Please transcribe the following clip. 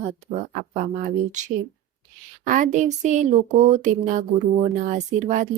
મહત્વ આપવામાં આવ્યું છે. આ દિવસે લોકો તેમના ગુરુઓના આશીર્વાદ.